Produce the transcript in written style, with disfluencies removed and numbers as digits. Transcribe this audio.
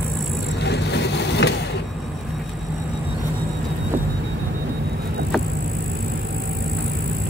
(no speech)